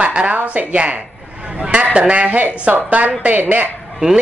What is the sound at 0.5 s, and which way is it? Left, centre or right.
A woman's voice, right.